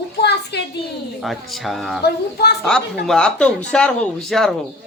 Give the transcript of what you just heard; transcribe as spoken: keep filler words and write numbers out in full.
उपवास के दिन। अच्छा। और उपवास के आप आप तो होशियार हो, होशियार हो।